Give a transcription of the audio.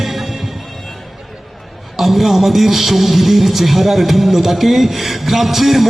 আমরা আমাদের সঙ্গীদের চেহারার ভিন্নতাকে গ্রাহ্যের।